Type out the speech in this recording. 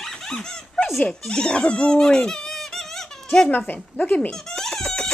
What is it? Did you grab a boy? Jasmuffin, look at me.